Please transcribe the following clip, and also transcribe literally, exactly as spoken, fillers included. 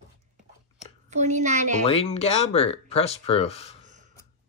forty-niner. Blaine Gabbert, press proof.